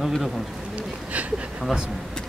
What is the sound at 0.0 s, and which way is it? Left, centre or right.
Speech, centre.